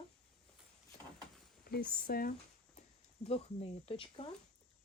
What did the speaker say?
Плісе, двохниточка.